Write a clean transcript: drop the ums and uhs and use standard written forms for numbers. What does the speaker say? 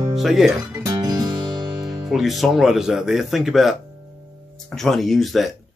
So yeah, for all you songwriters out there, think about trying to use that.